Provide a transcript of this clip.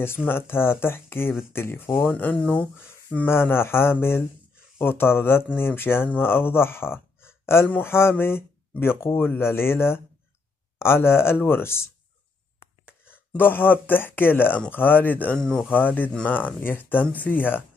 سمعتها تحكي بالتليفون انه ما أنا حامل وطردتني مشان ما أفضحها. المحامي بيقول لليلى على الورث. ضحى بتحكي لأم خالد انه خالد ما عم يهتم فيها.